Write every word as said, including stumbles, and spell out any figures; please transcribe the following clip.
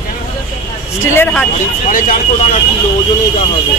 স্টিলের হাঁড়ি। সাড়ে চারশো টাকা কিলো, ওজনে যা হবে।